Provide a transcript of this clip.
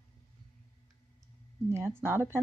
Yeah, it's not a pen.